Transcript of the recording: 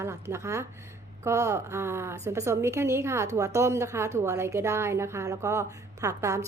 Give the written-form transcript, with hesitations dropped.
ลัดนะคะ ก็ ส่วนผสมมีแค่นี้ค่ะ ถั่วต้มนะคะ ถั่วอะไรก็ได้นะคะ แล้วก็ผักตาม